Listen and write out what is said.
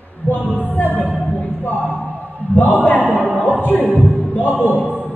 107.5. The Vanguard of Truth, The Voice.